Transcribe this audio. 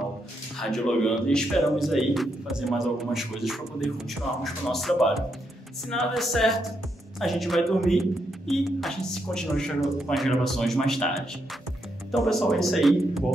Radiologando e esperamos aí fazer mais algumas coisas para poder continuarmos com o nosso trabalho. Se nada der certo, a gente vai dormir e a gente se continua com as gravações mais tarde. Então, pessoal, é isso aí.